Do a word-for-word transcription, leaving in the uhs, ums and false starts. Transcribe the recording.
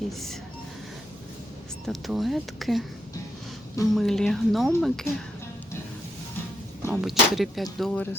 Якісь статуетки, милі гномики. Мабуть, чотири-п'ять доларів.